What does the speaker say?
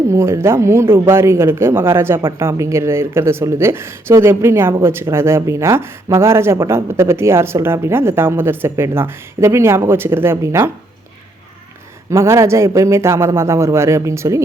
தான் மூன்று உபாரிகளுக்கு மகாராஜா பட்டம் அப்படிங்கிறத இருக்கிறத சொல்லுது. ஸோ இது எப்படி ஞாபகம் வச்சுக்கிறது அப்படின்னா, மகாராஜா பட்டத்தை பற்றி யார் சொல்கிறா அப்படின்னா அந்த தாமோதர் செப்பேடு தான். இதை எப்படி ஞாபகம் வச்சுக்கிறது அப்படின்னா, மகாராஜா எப்பயுமே தாமதமாக தான் வருவார் அப்படின்னு சொல்லி.